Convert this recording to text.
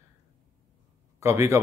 कभी कभार।